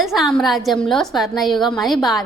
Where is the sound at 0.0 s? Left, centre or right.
Centre.